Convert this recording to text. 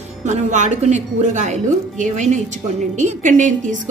మనం వాడుకునే కూరగాయలు ఏవైనా ఇచ్చుకోండి. ఇక్కడ నేను తీసుకు